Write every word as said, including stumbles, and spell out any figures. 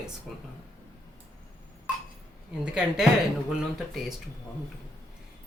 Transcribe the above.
వేసుకుంటున్నాను, ఎందుకంటే నువ్వుల నూనెతో టేస్ట్ బాగుంటుంది.